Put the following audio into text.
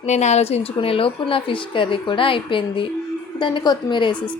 నేను ఆలోచించుకునే లోపు నా ఫిష్ కర్రీ కూడా అయిపోయింది. దాన్ని కొత్తిమీర వేసేసి.